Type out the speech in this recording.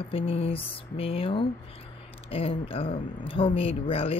Japanese mayo and homemade relish.